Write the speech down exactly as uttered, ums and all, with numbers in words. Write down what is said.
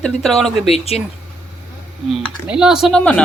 Hindi talaga ako nagbibetchin. Hmm. May lasa naman ah.